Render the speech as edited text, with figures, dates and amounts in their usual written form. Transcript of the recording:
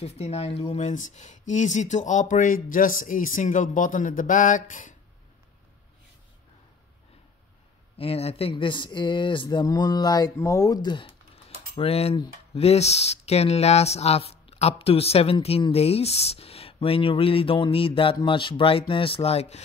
59 lumens, easy to operate, just a single button at the back. And I think this is the moonlight mode, wherein this can last up to 17 days when you really don't need that much brightness. Like